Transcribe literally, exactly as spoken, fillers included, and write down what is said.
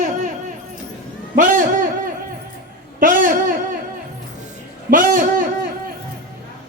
मळ्यात, तळ्यात, मळ्यात.